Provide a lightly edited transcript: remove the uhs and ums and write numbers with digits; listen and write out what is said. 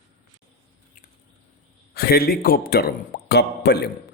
ഹെലികോപ്റ്ററും കപ്പലും.